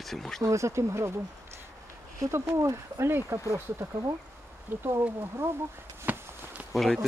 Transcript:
Можна. О, за тим гробом. Тут була алейка просто така, во, до того гробу. Вважайте.